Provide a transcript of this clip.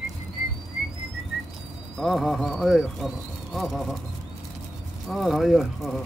好好好，哎，好好好，好好好，啊，哎呀，好好。